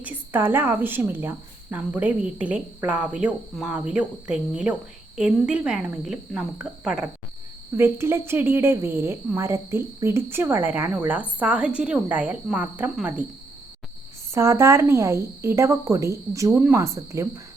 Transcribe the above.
സ്ഥലം ആവശ്യമില്ല. നമ്മുടെ വീട്ടിലെ പ്ലാവിലോ മാവിലോ തെങ്ങിലോ എന്തിൽ വേണമെങ്കിലും നമുക്ക് പടർത്താം. വെറ്റിലച്ചെടിയുടെ വേര് മരത്തിൽ പിടിച്ച് വളരാനുള്ള സാഹചര്യം ഉണ്ടായാൽ മാത്രം മതി. സാധാരണയായി ഇടവക്കൊടി ജൂൺ മാസത്തിലും.